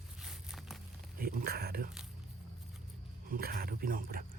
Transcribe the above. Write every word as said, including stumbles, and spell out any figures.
เอ๊ะมันขาเด้อ มันขาเด้อพี่น้องพุ่นน่ะ